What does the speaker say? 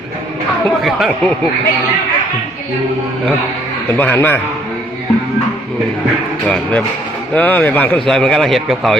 กำลัง เอ้า เพิ่นบ่หันมา แม่บ้านคนสวยมันกำลังเฮ็ดกับข้าว